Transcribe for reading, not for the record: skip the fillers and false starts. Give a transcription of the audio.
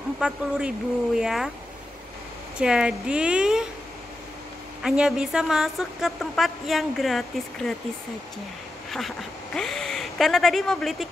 40.000 ya. Jadi hanya bisa masuk ke tempat yang gratis-gratis saja. Karena tadi mau beli tiket.